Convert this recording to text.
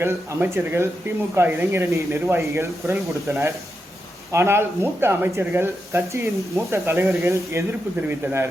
அமைச்சர்கள், திமுக இளைஞரணி நிர்வாகிகள் குரல் கொடுத்தனர். ஆனால் மூத்த அமைச்சர்கள், கட்சியின் மூத்த தலைவர்கள் எதிர்ப்பு தெரிவித்தனர்.